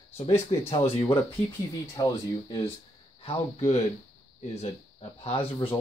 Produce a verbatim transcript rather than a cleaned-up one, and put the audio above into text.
So basically it tells you, what a P P V tells you is how good is a, a positive result.